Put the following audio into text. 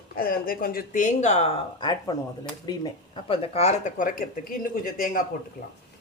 அது வந்து கொஞ்சம் தேங்காய் ஆட் பண்ணுவோம் அதில் எப்படியுமே. அப்போ அந்த காரத்தை குறைக்கிறதுக்கு இன்னும் கொஞ்சம் தேங்காய் போட்டுக்கலாம்.